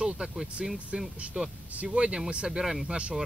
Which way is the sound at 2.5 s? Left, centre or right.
Centre.